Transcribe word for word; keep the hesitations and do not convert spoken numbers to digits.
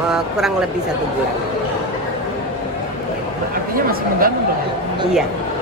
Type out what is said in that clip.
Kurang lebih satu bulan. Artinya masih menggantung dong ya? Iya.